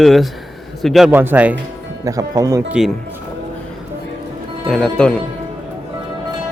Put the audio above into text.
คือ สุดยอดบอนไซนะครับของเมืองจีน แต่ละต้น